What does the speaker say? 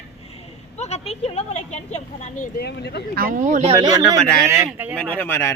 ปกติคิวแล้วบ่ได้เขียนเข็มขนาดนี้เด้มันนี้ก็คือ เอาแล้ว มันด่วนธรรมดาเด้ มันด่วนธรรมดา